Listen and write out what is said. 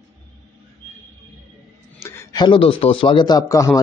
Hello दोस्तों, स्वागत है आपका हमारे।